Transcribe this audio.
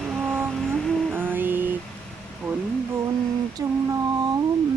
องให้ ผลบุญจงน้อม